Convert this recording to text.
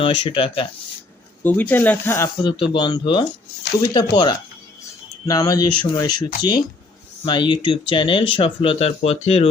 900 টাকা। কবিতা লেখা আপাতত বন্ধ। কবিতা পড়া। নামাজের সময়সূচি। My YouTube channel সফলতার পথে।